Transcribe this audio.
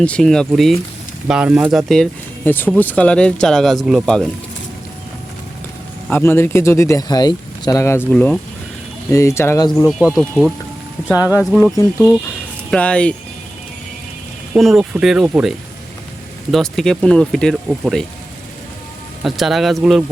সিঙ্গাপুরি, Burma জাতের সবুজ কালারের চারা গাছগুলো পাবেন। আপনাদেরকে যদি দেখাই চারা গাছগুলো, এই চারা গাছগুলো কত ফুট, চারা গাছগুলো কিন্তু প্রায় 15 ফুটের ওপরে, 10 থেকে 15 ফিটের ওপরে। আর চারা গাছগুলোর